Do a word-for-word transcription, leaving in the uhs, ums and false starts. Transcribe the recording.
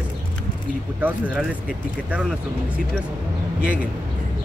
Y diputados federales etiquetaron nuestros municipios lleguen.